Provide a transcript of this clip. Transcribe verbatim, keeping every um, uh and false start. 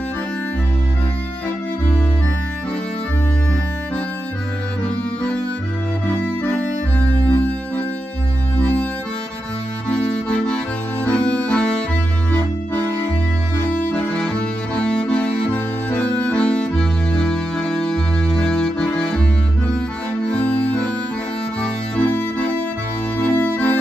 (no speech)